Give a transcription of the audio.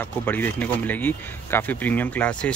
आपको बड़ी देखने को मिलेगी, काफ़ी प्रीमियम क्लास है।